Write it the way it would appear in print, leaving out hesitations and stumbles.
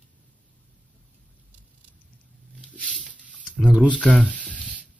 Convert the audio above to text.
Нагрузка.